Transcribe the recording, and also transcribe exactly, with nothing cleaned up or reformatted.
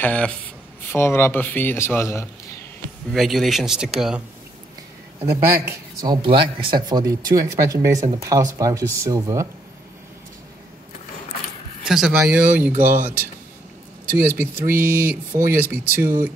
Have four rubber feet as well as a regulation sticker. And the back, it's all black except for the two expansion bays and the power supply, which is silver. In terms of I O, you got two U S B three, four U S B two,